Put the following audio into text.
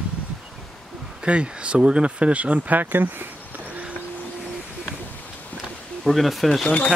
Okay, so we're gonna finish unpacking. We're gonna finish unpacking.